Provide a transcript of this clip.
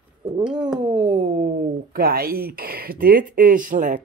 Oeh, kijk, dit is lekker.